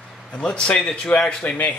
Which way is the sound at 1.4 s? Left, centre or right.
Left.